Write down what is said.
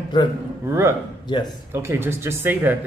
Rut. Rut. Yes. Okay, just say that.